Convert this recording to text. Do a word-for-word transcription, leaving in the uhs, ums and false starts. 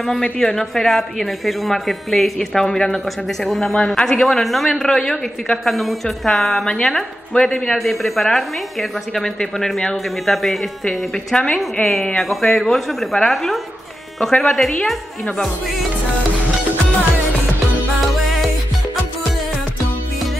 Hemos metido en OfferUp y en el Facebook Marketplace y estamos mirando cosas de segunda mano. Así que bueno, no me enrollo, que estoy cascando mucho esta mañana. Voy a terminar de prepararme, que es básicamente ponerme algo que me tape este pechamen, eh, a coger el bolso, prepararlo, coger baterías y nos vamos.